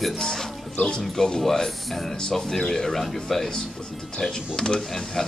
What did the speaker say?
A built-in goggle eye and a soft area around your face with a detachable hood and paddle.